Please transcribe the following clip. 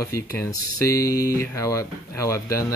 If you can see how I've done